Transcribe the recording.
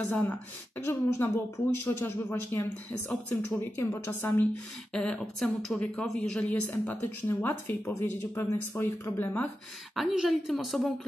Tak żeby można było pójść chociażby właśnie z obcym człowiekiem, bo czasami obcemu człowiekowi, jeżeli jest empatyczny, łatwiej powiedzieć o pewnych swoich problemach, aniżeli tym osobom, które